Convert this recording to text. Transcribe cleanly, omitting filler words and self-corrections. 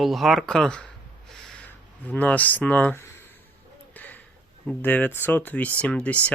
Болгарка в нас на 980.